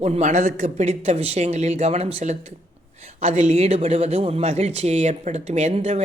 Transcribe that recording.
உன் மனதுக்கு பிடித்த விஷயங்களில் கவனம் செலுத்து. அதில் ஈடுபடுவது உன் மகிழ்ச்சியை ஏற்படுத்தும். எந்த